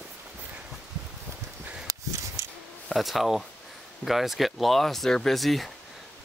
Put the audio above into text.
That's how guys get lost. They're busy.